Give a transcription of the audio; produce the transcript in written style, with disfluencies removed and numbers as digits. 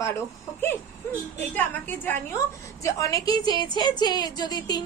পারো। ওকে, এটা আমাকে জানিও যে অনেকেই চেয়েছে যে যদি তিন